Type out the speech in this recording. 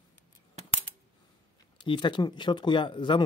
I w takim środku ja zanurzam.